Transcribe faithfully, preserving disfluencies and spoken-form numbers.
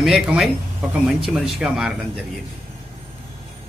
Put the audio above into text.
మమేకమై ఒక మంచి మనిషిగా మారడం జరిగింది.